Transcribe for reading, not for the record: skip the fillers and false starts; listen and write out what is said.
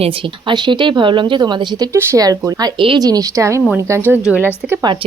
কিনেছি, আর সেটাই ভাবলাম যে তোমাদের সাথে একটু শেয়ার করি। আর এই জিনিসটা আমি মণিকাঞ্চন জুয়েলার্স থেকে পারচেজ।